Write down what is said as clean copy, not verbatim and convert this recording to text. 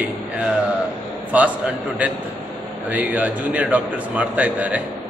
Fast ಅಂಟು death ಈಗ junior doctors ಮಾಡ್ತಾ ಇದ್ದಾರೆ.